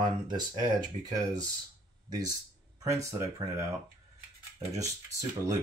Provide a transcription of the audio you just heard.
On this edge because these prints that I printed out, they're just super loose.